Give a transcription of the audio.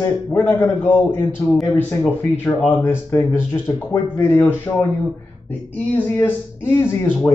We're not going to go into every single feature on this thing. This is just a quick video showing you the easiest way.